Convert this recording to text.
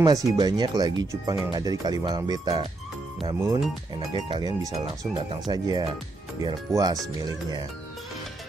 Masih banyak lagi cupang yang ada di Kalimalang Beta. Namun, enaknya kalian bisa langsung datang saja, biar puas milihnya.